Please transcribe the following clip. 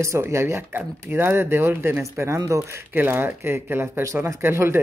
Eso, y había cantidades de órdenes esperando que las personas que lo ordenaron.